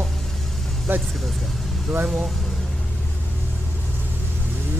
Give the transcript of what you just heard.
ライトつけたんですか？ドラえもん。